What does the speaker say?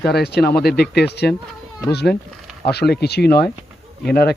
তারা এসছেন, আমাদের দেখতে এসছেন, বুঝলেন? আসলে কিছুই নয়, এনারা।